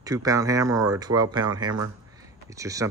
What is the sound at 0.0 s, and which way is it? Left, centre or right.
Speech, centre.